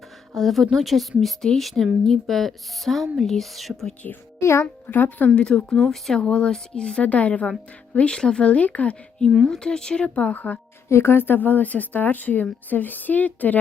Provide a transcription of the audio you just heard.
але водночас містичним, ніби сам ліс шепотів. Я раптом відгукнувся голос із-за дерева. Вийшла велика і мудра черепаха, яка здавалася старшою за всі.